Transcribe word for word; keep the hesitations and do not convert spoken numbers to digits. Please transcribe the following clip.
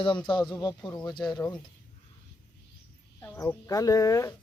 आमचा आजोबा पूर्वज आहे राहून. अहो, काल.